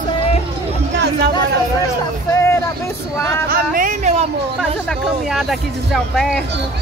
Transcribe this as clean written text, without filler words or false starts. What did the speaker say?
Sexta-feira abençoada. Amém, meu amor. Fazendo a caminhada aqui de Zé Alberto.